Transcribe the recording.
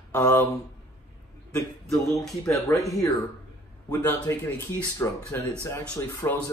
The little keypad right here would not take any keystrokes, and it's actually frozen.